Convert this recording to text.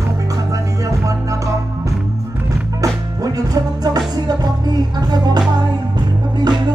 Tanzania one number. When you turn up talk shit about me, I never mind. I be.